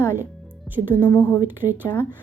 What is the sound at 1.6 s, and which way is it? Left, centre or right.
Speech, left.